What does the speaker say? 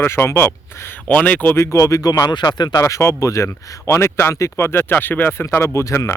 সম্ভব? অনেক অভিজ্ঞ অভিজ্ঞ মানুষ আছেন, তারা সব বোঝেন। অনেক প্রান্তিক পর্যায়ের চাষি ভাই আছেন, তারা বোঝেন না।